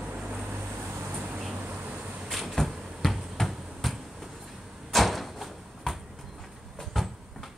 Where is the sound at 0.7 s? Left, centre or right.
Right.